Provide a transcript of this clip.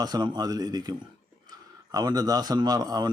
അതിൽ ഇരിക്കും. അവന്റെ ദാസന്മാർ അവൻ.